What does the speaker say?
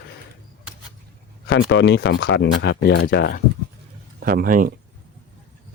ขั้นตอนนี้สำคัญนะครับ ยาจะ ทำให้